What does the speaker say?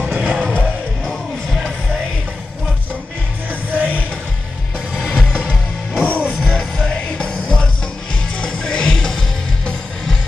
Who's to say what you mean to say? Who's to say what you mean to be?